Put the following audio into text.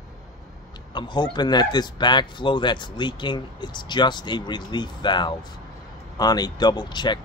I'm hoping that this backflow that's leaking, it's just a relief valve on a double check.